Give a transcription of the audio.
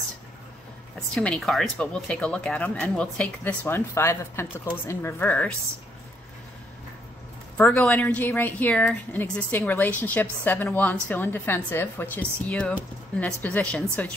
That's too many cards, but we'll take a look at them. And we'll take this one, Five of Pentacles in reverse. Virgo energy right here, an existing relationship, Seven of Wands feeling defensive, which is you in this position. So it's